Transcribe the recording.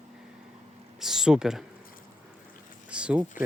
Супер. Супер.